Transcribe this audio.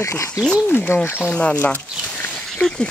Ici, donc on a la petite